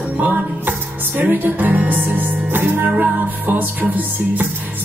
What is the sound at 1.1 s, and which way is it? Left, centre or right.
Music, right.